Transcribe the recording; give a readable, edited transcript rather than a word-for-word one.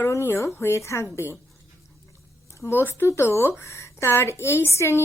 স্মরণীয় হয়ে থাকবে। বস্তুত তার এই শ্রেণীর।